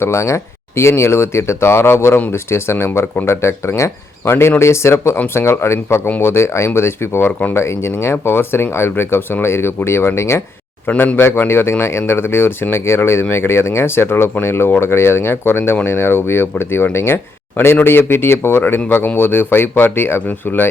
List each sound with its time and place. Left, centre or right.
0.0 s speech: left
10.8 s speech: left